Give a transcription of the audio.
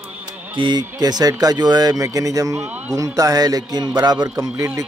कि कैसेट का जो है मैकेनिज्म घूमता है लेकिन बराबर कम्प्लीटली।